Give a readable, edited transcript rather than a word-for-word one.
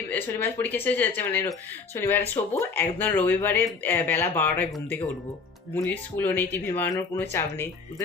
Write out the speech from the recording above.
শনিবার পরীক্ষা শেষ হয়ে যাচ্ছে, মানে শনিবার শোবো, একদম রবিবারে বেলা 12টায় ঘুম থেকে উঠবো। বুনির স্কুলও নেই, টিফিন বানানোর কোনো চাপ নেই।